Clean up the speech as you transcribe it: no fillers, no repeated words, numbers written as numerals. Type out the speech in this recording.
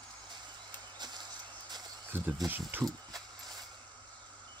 The Division 2.